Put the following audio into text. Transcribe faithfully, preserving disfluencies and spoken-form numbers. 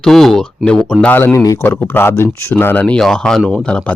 నువ్వు ఉండాలని నీ కొరకు ప్రార్థించున్నానని యోహాను తన.